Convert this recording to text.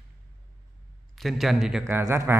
Trên trần thì được dát vàng.